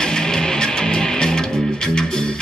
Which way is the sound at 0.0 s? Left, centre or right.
Centre.